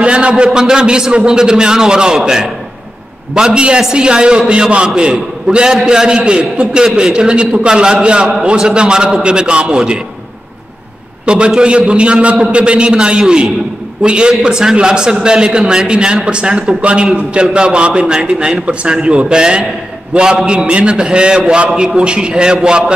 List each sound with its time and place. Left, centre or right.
0.0 s a man's voice: right
11.2 s a man's voice: right